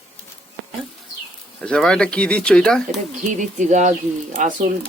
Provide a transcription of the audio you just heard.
আচ্ছা ভাই, এটা কি দিচ্ছ? এটা এটা ঘি দিচ্ছি, গা ঘি, আসল।